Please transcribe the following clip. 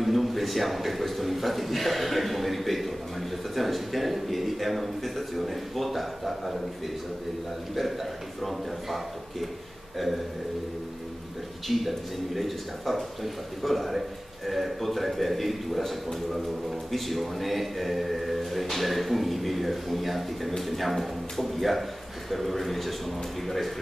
Non pensiamo che questo li infastidisca perché, come ripeto, la manifestazione Si tiene in piedi è una manifestazione votata alla difesa della libertà di fronte al fatto che il liberticida, disegno di legge Scalfarotto in particolare, potrebbe addirittura, secondo la loro visione, rendere punibili alcuni atti che noi chiamiamo omofobia, che per loro invece sono libera espressione.